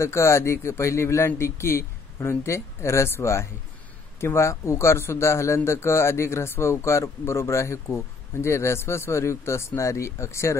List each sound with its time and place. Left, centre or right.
0.0 s a man's voice: left